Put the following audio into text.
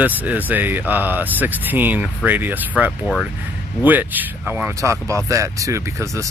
This is a 16 radius fretboard, which I want to talk about that too, because this